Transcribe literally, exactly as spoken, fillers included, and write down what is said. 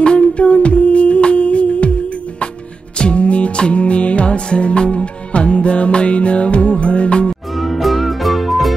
అంటోంది. చిన్ని చిన్ని ఆశలు, అందమైన ఊహలు.